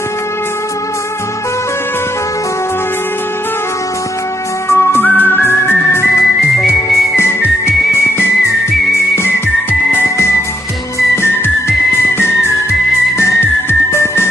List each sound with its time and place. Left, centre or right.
4.6 s music: left
5.0 s music: left
9.1 s whistle: left
10.0 s music: left